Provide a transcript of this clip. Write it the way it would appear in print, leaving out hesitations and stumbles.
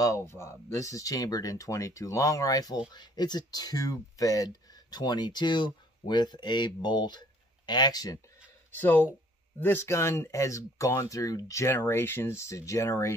This is chambered in 22 long rifle. It's a tube-fed 22 with a bolt action. So this gun has gone through generations to generations.